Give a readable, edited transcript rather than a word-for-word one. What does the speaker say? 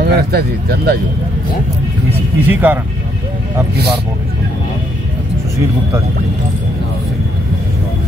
कांग्रेस जीत जाता। इसी कारण अब की बार वोट सुशील गुप्ता जी।